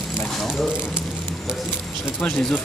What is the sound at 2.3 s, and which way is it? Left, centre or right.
Speech, centre.